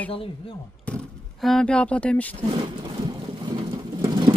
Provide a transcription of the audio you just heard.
Faydalıymış biliyor musun? Ha, bir abla demişti.